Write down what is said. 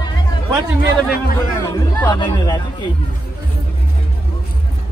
पछि मेरो बिहेमा बोलायो भने पनि पर्दैन राजु केही दिन।